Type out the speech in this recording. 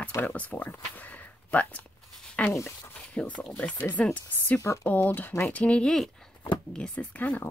That's what it was for. But anyway, this isn't super old, 1988. I guess it's kind of